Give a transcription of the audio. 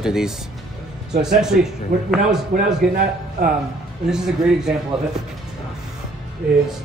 Do these. So essentially, what I was getting at, and this is a great example of it, is.